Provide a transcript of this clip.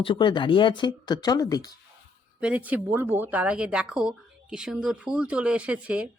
উঁচু করে দাঁড়িয়ে আছে। তো চলো দেখি। পেরেছি বলবো, তার আগে দেখো কি সুন্দর ফুল চলে এসেছে।